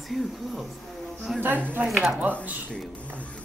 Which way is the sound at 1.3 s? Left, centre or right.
Centre.